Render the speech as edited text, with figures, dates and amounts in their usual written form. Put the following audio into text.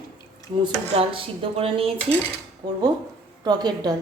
মুসুর ডাল সিদ্ধ করে নিয়েছি, করব টকের ডাল।